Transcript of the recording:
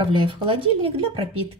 Отправляю в холодильник для пропитки.